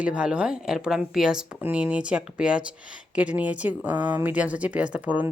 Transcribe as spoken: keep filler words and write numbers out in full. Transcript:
দিলে ভালো হয়। এরপর আমি পেঁয়াজ নিয়ে নিয়েছি, একটা পেঁয়াজ কেটে নিয়েছি, মিডিয়াম সাইজের পেঁয়াজটা ফোড়ন।